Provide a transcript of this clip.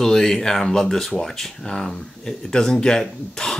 Absolutely love this watch. It doesn't get